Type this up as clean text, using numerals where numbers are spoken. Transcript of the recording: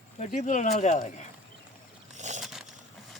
Deep জলে নাল দেওয়া লাগে।